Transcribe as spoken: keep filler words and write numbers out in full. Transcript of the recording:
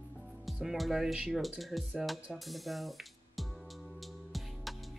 Some more letters she wrote to herself talking about.